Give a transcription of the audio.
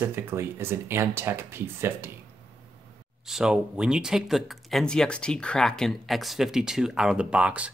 Specifically is an Antec P50. So when you take the NZXT Kraken X52 out of the box,